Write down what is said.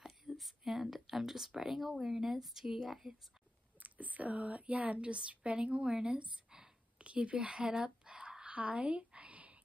Guys, and I'm just spreading awareness to you guys. So yeah, I'm just spreading awareness. Keep your head up high.